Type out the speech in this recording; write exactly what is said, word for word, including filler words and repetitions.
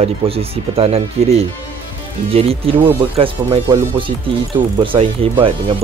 Di posisi pertahanan kiri. Di J D T dua, bekas pemain Kuala Lumpur City itu bersaing hebat dengan